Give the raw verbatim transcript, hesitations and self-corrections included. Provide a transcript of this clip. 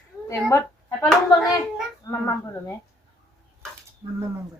เต็มเบิดให้ปลาลุงเบิ่งแน่มัมมัมเพิ่นเหรอแม่ มันมันมัน